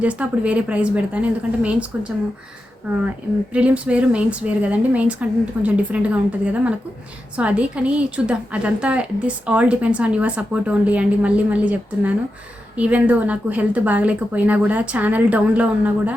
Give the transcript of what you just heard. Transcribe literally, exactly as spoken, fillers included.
చేస్తే అప్పుడు వేరే ప్రైస్ పెడతాను. ఎందుకంటే మెయిన్స్ కొంచెము, ప్రిలిమ్స్ వేరు, మెయిన్స్ వేరు కదండి. మెయిన్స్ కంటెంట్ కొంచెం డిఫరెంట్గా ఉంటుంది కదా మనకు. సో అది కానీ చూద్దాం అదంతా. This all depends on your support only అండి. మళ్ళీ మళ్ళీ చెప్తున్నాను, ఈవెన్ దో నాకు హెల్త్ బాగలేకపోయినా కూడా, ఛానల్ డౌన్లో ఉన్నా కూడా.